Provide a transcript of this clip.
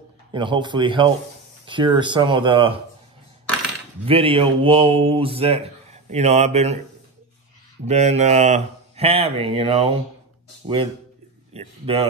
You know, hopefully help cure some of the video woes that, you know, I've been having, you know, with the